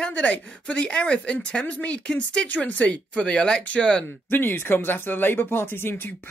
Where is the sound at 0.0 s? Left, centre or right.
Left.